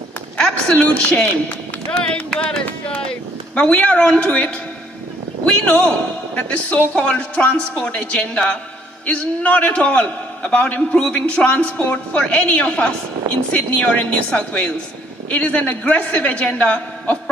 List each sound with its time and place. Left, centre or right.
0.4 s a man's voice: centre